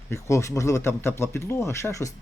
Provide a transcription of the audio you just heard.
Якогось, можливо, там тепла підлога, ще щось.